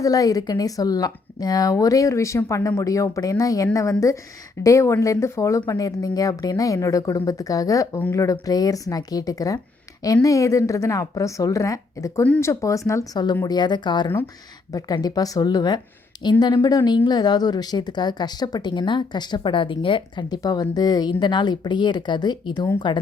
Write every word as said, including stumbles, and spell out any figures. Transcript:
இருக்குன்னே சொல்லலாம். ஒரே ஒரு விஷயம் பண்ண முடியும் அப்படின்னா, என்னை வந்து டே ஒன்லேருந்து ஃபாலோ பண்ணியிருந்தீங்க அப்படின்னா என்னோடய குடும்பத்துக்காக உங்களோட ப்ரேயர்ஸ் நான் கேட்டுக்கிறேன். என்ன ஏதுன்றது நான் அப்புறம் சொல்கிறேன். இது கொஞ்சம் பர்சனல், சொல்ல முடியாத காரணம், பட் கண்டிப்பாக சொல்லுவேன். இந்த நிமிடம் நீங்களும் ஏதாவது ஒரு விஷயத்துக்காக கஷ்டப்பட்டீங்கன்னா கஷ்டப்படாதீங்க. கண்டிப்பாக வந்து இந்த நாள் இப்படியே இருக்காது, இதுவும் கடந்து.